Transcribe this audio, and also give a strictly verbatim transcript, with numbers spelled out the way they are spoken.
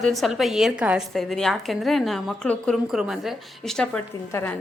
ಅದನ್ನು ಸ್ವಲ್ಪ ಏರ್ ಕಾಯಿಸ್ತಾ ಇದ್ದೀನಿ, ಯಾಕೆಂದರೆ ನಾ ಮಕ್ಕಳು ಕುರುಮ್ ಕುರುಮ್ ಅಂದರೆ ಇಷ್ಟಪಟ್ಟು ತಿಂತಾರೆ.